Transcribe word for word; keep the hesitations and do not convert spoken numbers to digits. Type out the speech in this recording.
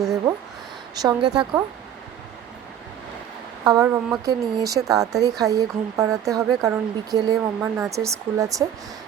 দেবো, সঙ্গে থাকো। আবার মাম্মাকে নিয়ে এসে তাড়াতাড়ি খাইয়ে ঘুম পাড়াতে হবে, কারণ বিকেলে মাম্মার নাচের স্কুল আছে।